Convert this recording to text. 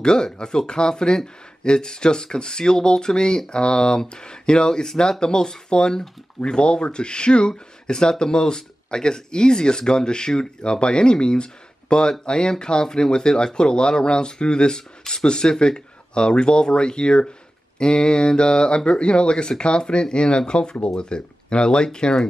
Good. I feel confident. It's just concealable to me. You know, it's not the most fun revolver to shoot. It's not the most, I guess, easiest gun to shoot by any means, but I am confident with it. I've put a lot of rounds through this specific revolver right here, and I'm, you know, like I said, confident and I'm comfortable with it. And I like carrying.